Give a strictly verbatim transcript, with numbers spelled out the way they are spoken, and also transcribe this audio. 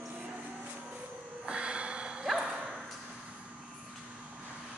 Jump.